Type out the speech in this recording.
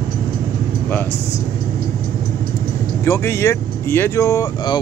बस, क्योंकि ये जो